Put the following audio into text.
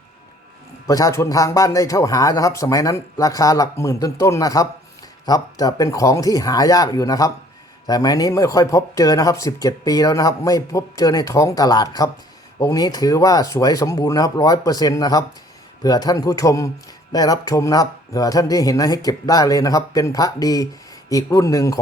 ประชาชนทางบ้านได้เช่าหานะครับ สมัยนั้นราคาหลักหมื่นต้นๆนะครับ ครับจะเป็นของที่หายากอยู่นะครับ แต่สมัยนี้ไม่ค่อยพบเจอนะครับ 17 ปีแล้วนะครับ ไม่พบเจอในท้องตลาดครับ องค์นี้ถือว่าสวยสมบูรณ์นะครับ100%นะครับเผื่อท่านผู้ชมได้รับชมนะครับเผื่อท่านที่เห็นนะให้เก็บได้เลยนะครับ เป็นพระดีอีกรุ่นหนึ่งของ